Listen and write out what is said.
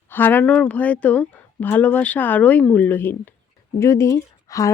হারানোর ভয়ে তো ভালোবাসা আরোই মূল্যহীন। যদি।